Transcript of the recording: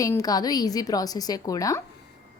ఏం కాదు, ఈజీ ప్రాసెసే కూడా.